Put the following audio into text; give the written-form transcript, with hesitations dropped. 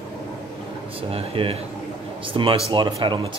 So yeah, it's the most light I've had on the